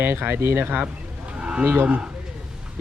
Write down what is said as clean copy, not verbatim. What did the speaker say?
งขายดีนะครับ นิยม